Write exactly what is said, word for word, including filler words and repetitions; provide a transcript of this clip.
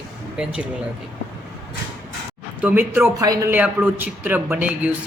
Pencil કલરથી. તો મિત્રો, ફાઇનલી આપણું ચિત્ર બની ગયું છે.